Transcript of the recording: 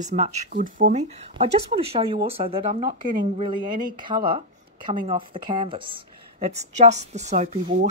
Much good for me. I just want to show you also that I'm not getting really any colour coming off the canvas. It's just the soapy water.